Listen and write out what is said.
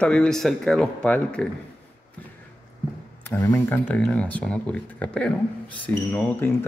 Vivir cerca de los parques. A mí me encanta vivir en la zona turística, pero si no te interesa.